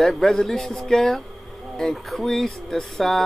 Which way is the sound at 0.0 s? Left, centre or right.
Centre.